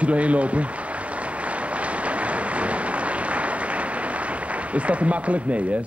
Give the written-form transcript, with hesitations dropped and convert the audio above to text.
Doorheen lopen. Is dat te makkelijk? Nee, hè?